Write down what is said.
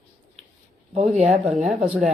பகுதி ஏ பாருங்கள். ஃபஸ்ட்டு.